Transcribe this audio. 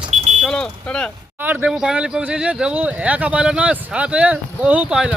চলো টাটা। আর দেবু ফাইনালি পৌঁছে গেছে। দেবু একা পাইলট নয়, সাথে বহু পাইলট।